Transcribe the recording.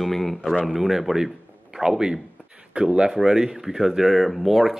Assuming around noon, everybody probably could left already because there are more.